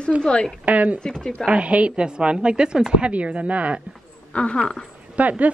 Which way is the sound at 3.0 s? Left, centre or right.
Right.